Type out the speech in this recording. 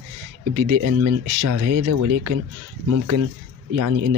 ابتداء من الشهر هذا، ولكن ممكن يعني ان.